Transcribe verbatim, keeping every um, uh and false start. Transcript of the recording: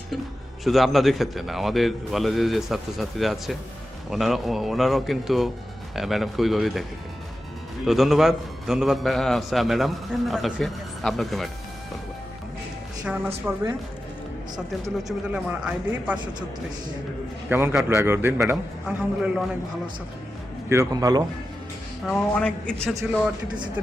শুধু আপনাদের ক্ষেত্রে না, আমাদের কলেজের যে ছাত্রছাত্রীরা আছে ওনারা ওনারাও কিন্তু ম্যাডামকে ওইভাবেই দেখে। তো ধন্যবাদ, ধন্যবাদ ম্যাডাম আপনাকে, আপনাকে ম্যাডাম ধন্যবাদ। শাহনাজ পারভিন, সাতিয়ানতলী উচ্চ বিদ্যালয়, আমার আইডি পাঁচশো ছত্রিশ। কেমন কাটলো এগারো দিন ম্যাডাম? আলহামদুলিল্লাহ অনেক ভালো স্যার। কীরকম ভালো? আমার অনেক ইচ্ছা ছিল টিটিসিতে।